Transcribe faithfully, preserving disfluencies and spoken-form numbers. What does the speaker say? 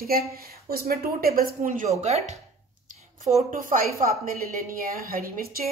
ठीक है। उसमें two tablespoon yogurt, four to five आपने ले लेनी है हरी मिर्चें।